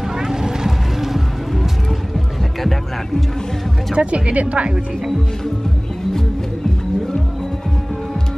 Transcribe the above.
Đây là ca đang làm cho các cháu. Cho chị cái điện thoại của chị này.